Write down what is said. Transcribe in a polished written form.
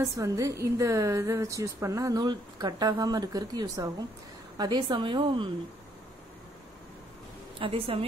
வந்து இந்த இதை வச்சு யூஸ் பண்ணால் நூல் கட்டாகாமல் இருக்கிறதுக்கு யூஸ் ஆகும். அதே சமயம்.